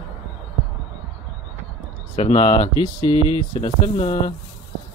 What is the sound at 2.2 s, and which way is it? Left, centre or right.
Speech, left.